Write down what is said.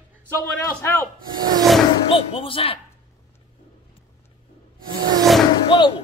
Someone else help! Whoa, what was that? Whoa!